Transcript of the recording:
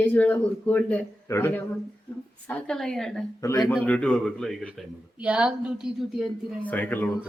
ಜೋಳ ಹುರ್ಕೊಂಡೆ. ಎರಡು? ಸಾಕಲ್ಲ ಎರಡು? ಅಲ್ಲ, ಈಗ ಮತ್ತೆ ಡ್ಯೂಟಿ ಹೋಗ್ಬೇಕಲ್ಲ, ಈಗ ಟೈಮ್ ಅದು. ಯಾಕೆ ಡ್ಯೂಟಿ ಡ್ಯೂಟಿ ಅಂತೀರ? ಸಾಯಂಕಾಲ.